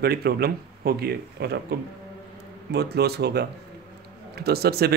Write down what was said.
बड़ी प्रॉब्लम होगी और आपको बहुत लॉस होगा। तो सबसे